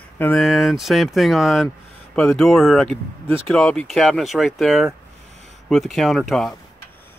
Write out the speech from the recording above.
And then same thing on by the door here. This could all be cabinets right there with the countertop.